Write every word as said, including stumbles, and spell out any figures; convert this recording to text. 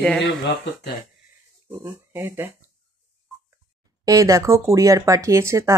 এই দেখো কুরিয়ার পাঠিয়েছে। তা।